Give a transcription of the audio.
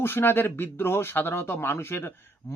নৌসেনাদের বিদ্রোহ সাধারণত মানুষের।